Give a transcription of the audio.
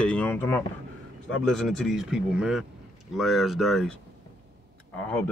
You know what I'm talking about? Stop listening to these people, man. Last days. I hope.